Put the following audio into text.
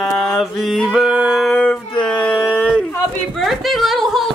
Happy birthday! Happy birthday, little Hulk.